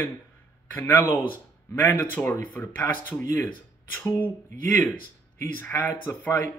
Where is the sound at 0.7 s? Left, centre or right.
Left.